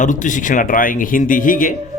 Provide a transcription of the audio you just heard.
ವೃತ್ತಿ ಶಿಕ್ಷಣ, ಡ್ರಾಯಿಂಗ್, ಹಿಂದಿ ಹೀಗೆ.